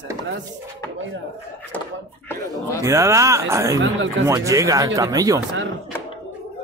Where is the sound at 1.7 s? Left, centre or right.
Centre.